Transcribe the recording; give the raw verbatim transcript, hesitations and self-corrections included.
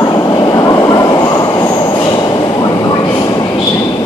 For your information.